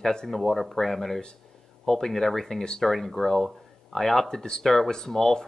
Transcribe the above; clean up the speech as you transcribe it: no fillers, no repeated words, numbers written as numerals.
Testing the water parameters, hoping that everything is starting to grow. I opted to start with small.